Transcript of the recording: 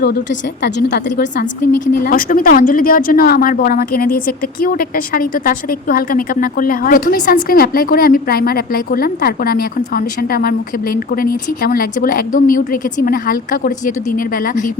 রোদ উঠেছে, তার জন্য তাড়াতাড়ি করে সানস্ক্রিন মেখে নিলাম। অষ্টমীতে অঞ্জলি দেওয়ার জন্য আমার বর আমাকে এনে দিয়েছে একটা কিউট একটা শাড়ি, তো তার সাথে একটু হালকা মেকআপ না করলে হয়। প্রথমে সানস্ক্রিন অ্যাপ্লাই করে আমি প্রাইমার অ্যাপ্লাই করলাম, তারপর আমি এখন ফাউন্ডেশনটা আমার মুখে ব্লেন্ড করে নিয়েছি। কেমন লাগছে বলে একদম মিউট রেখেছি, মানে হালকা করেছি, যেহেতু দিনের বেলা ডিপ।